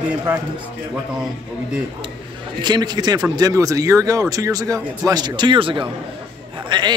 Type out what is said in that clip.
Did in practice, work on what we did. You came to Kecoughtan from Denbigh, was it a year ago or 2 years ago? Yeah, last year. 2 years ago.